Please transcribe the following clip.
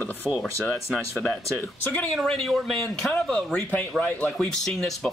The floor, so that's nice for that too. So getting into Randy Orton, man, kind of a repaint, right? Like, we've seen this